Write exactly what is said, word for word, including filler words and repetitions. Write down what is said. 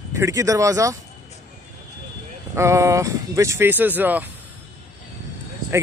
Khidki Darwaza, uh, which faces uh,